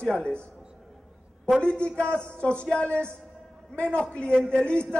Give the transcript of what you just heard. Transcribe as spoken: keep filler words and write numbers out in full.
Sociales. Políticas sociales menos clientelistas.